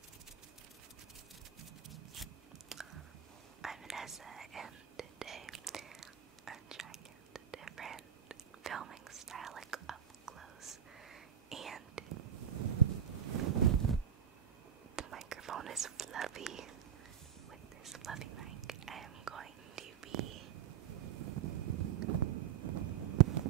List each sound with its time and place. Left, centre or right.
4.1 s whispering: right
15.0 s whispering: right